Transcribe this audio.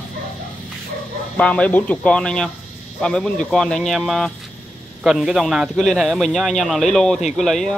Ba mấy bốn chục con anh em. Ba mấy bốn chục con thì anh em cần cái dòng nào thì cứ liên hệ với mình nhá. Anh em nào lấy lô thì cứ lấy.